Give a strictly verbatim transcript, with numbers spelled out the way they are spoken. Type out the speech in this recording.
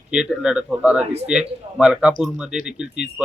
थेट लढत होताना दिसते. मलकापूरमध्ये देखील तीच.